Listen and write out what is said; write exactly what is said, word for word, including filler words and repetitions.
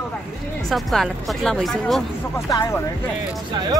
सबको हालत पत्ला भइसक्यो। कस्तो आयो भनेर।